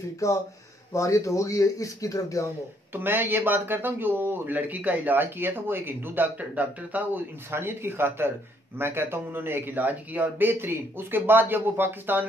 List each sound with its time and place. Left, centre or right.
0.2 s speech: left
2.9 s speech: right